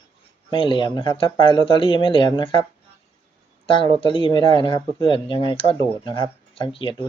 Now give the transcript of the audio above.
ไม่แหลมนะครับ ถ้าปลายโรตารี่ไม่แหลมนะครับ ตั้งโรตารี่ไม่ได้นะครับเพื่อนๆยังไงก็โดดนะครับ สังเกตดู